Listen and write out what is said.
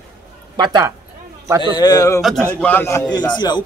Kpata. Kpata. Ici là.